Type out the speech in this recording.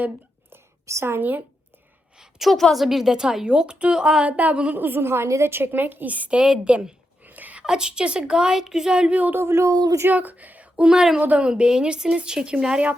Bir saniye. Çok fazla bir detay yoktu. Ben bunun uzun halini de çekmek istedim. Açıkçası gayet güzel bir oda vlogu olacak. Umarım odamı beğenirsiniz. Çekimler yap.